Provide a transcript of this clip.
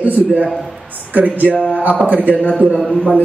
Itu sudah kerja natural.